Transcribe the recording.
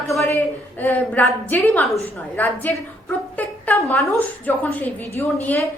একেবারে রাজ্যেরই মানুষ নয়, রাজ্যের প্রত্যেকটা মানুষ যখন সেই ভিডিও নিয়ে।